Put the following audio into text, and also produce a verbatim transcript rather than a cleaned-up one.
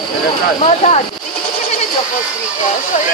Mă, da, de ce ți-a fost frică?